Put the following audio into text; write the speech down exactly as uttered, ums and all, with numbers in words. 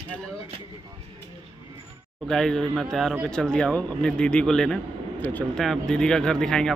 तो गाइस अभी मैं तैयार होकर चल दिया हूँ अपनी दीदी को लेने, तो चलते हैं, अब दीदी का घर दिखाएंगे।